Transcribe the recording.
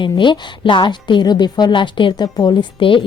Last year, before last ఇయర్తో పోలిస్తే.